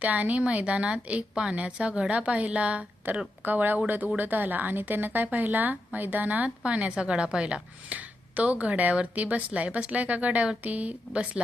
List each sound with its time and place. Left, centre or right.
0.0 s a woman's voice: right